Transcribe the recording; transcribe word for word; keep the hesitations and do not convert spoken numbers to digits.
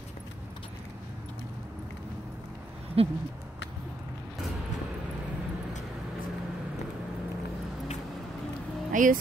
Ayos.